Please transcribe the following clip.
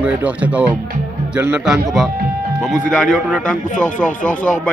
Ngay dox ca kawam, jël na tànk ba. Mamou Zidane yootu na tànk Sokh, Sokh, Sokh, Sokh.